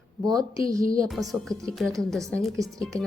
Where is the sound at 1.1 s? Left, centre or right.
Centre.